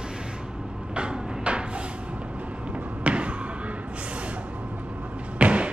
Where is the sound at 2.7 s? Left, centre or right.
Right.